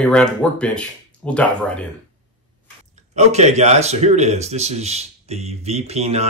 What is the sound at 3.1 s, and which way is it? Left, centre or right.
Speech, right.